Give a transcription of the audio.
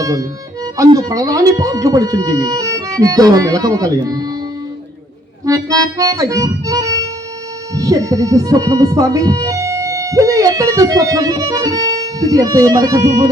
అందు పడరాని పాటలు పడుచుంటిమి. నిద్రలో మెలకవ కలిగను. అయ్యో, ఎంతటి దుస్వప్నము స్వామి, ఇది ఎంతటి దుస్వప్నము, ఇది ఎంత మనకు.